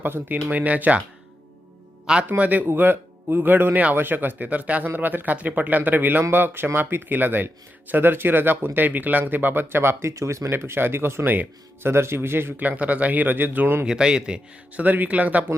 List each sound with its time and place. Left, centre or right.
0.0 s a man's voice: right
2.3 s a man's voice: right
2.6 s a man's voice: right
10.1 s speech: right
10.5 s speech: right
12.5 s a man's voice: right
13.8 s speech: centre
14.8 s a man's voice: right